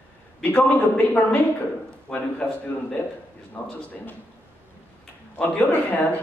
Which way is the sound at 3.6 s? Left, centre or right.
Centre.